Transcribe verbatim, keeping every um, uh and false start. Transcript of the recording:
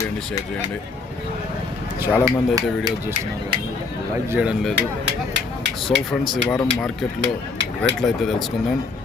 చేయండి, షేర్ చేయండి. చాలామంది అయితే వీడియో చూస్తున్నారు కానీ లైక్ చేయడం లేదు. సో ఫ్రెండ్స్, ఈ వారం మార్కెట్లో రేట్లు అయితే తెలుసుకుందాం.